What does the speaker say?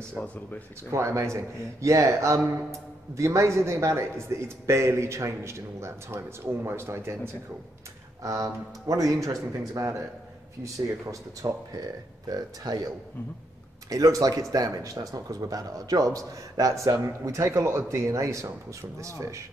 Puzzle, basically. It's quite amazing. Yeah. The amazing thing about it is that it's barely changed in all that time. It's almost identical. One of the interesting things about it, if you see across the top here, the tail, it looks like it's damaged. That's not because we're bad at our jobs. That's we take a lot of DNA samples from this fish.